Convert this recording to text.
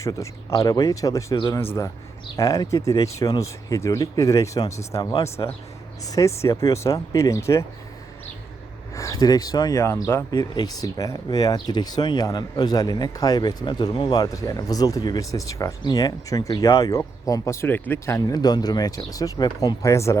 Şudur. Arabayı çalıştırdığınızda eğer ki direksiyonunuz hidrolik bir direksiyon sistem varsa, ses yapıyorsa bilin ki direksiyon yağında bir eksilme veya direksiyon yağının özelliğini kaybetme durumu vardır. Yani vızıltı gibi bir ses çıkar. Niye? Çünkü yağ yok. Pompa sürekli kendini döndürmeye çalışır ve pompaya zarar.